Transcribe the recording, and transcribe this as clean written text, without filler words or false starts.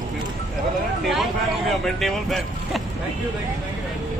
Table fan हो गया मैं, table fan. Thank you, thank you, thank you.